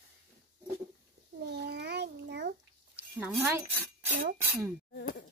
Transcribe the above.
Mẹ ơi, nóng. Nóng đấy. Nóng. Ừ.